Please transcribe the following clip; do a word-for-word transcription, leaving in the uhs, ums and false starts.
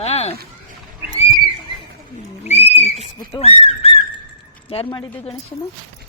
ಅಂಟಿಸ್ಬಿಟ್ಟು. ಯಾರು ಮಾಡಿದ್ದು ಗಣೇಶನ?